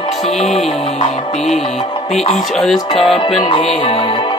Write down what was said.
Key, be each other's company.